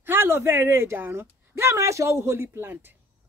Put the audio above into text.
Ha aloe vera eji arụ gaa mara shi ọwụ holy plant.